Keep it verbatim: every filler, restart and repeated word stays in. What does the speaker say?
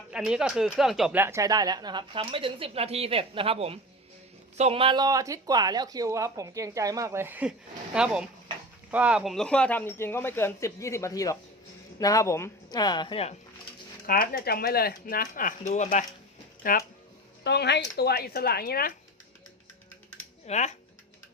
อันนี้ก็คือเครื่องจบแล้วใช้ได้แล้วนะครับทำไม่ถึง สิบ นาทีเสร็จนะครับผม ส่งมารออาทิตย์กว่าแล้วคิวครับ ผมเกรงใจมากเลย นะครับผม เพราะว่าผมรู้ว่าทำจริงๆก็ไม่เกิน สิบยี่สิบ นาทีหรอก นะครับผม อ่าเนี่ย คาร์ดเนี่ยจำไว้เลยนะอ่ะดูกันไป นะครับ ต้องให้ตัวอิสระอย่างนี้นะ เห็นไหม